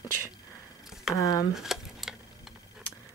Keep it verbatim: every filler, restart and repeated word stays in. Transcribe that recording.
Um,